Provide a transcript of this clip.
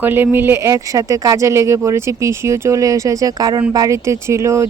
সকলে মিলে একসাথে কাজে লেগে পড়েছি। পিসিও চলে এসেছে, কারণ বাড়িতে ছিল।